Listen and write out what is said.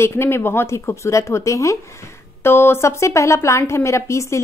देखने में बहुत ही खूबसूरत होते हैं। तो सबसे पहला प्लांट है मेरा पीस लिली।